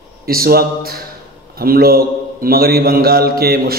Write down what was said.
इस वक्त हम लोग मगरबी बंगाल के।